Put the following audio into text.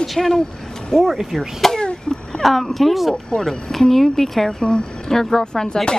Channel, or if you're here, supportive. Can you be careful? Your girlfriend's up